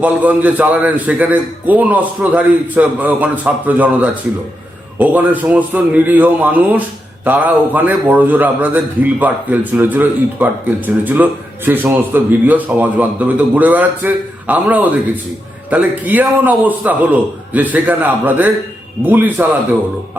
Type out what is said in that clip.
গোপালগঞ্জে চালালেন, সেখানে কোন অস্ত্রধারী ওখানে ছাত্র জনতা ছিল? ওখানে সমস্ত নিরীহ মানুষ, তারা ওখানে বড়জোর আপনাদের ঢিল পাটকেল ছুঁড়েছিল, ইট পাটকেল ছুঁড়েছিল। সেই সমস্ত ভিডিও সমাজ মাধ্যমে তো ঘুরে বেড়াচ্ছে, আমরাও দেখেছি। তাহলে কি এমন অবস্থা হলো যে সেখানে আপনাদের গুলি চালাতে হলো?